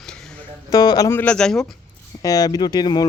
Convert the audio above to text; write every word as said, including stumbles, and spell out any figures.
তো আলহামদুলিল্লাহ, যাই হোক, ভিডিওটির মূল।